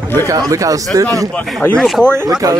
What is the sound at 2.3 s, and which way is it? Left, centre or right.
Speech, right.